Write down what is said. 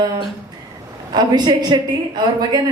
ಅಭಿಷೇಕ್ ಶೆಟ್ಟಿ ಅವ್ರ ಬಗ್ಗೆ.